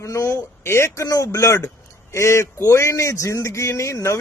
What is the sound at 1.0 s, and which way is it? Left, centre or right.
Speech, left.